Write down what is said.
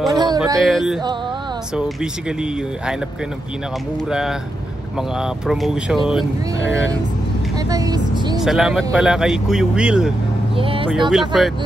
Walang Hotel. Rice. Oo. So basically, hanap kayo ng pinakamura, mga promotion. Ayan. Ito is ginger Salamat pala kay Kuya Will. Yes, Kuya Wilfred.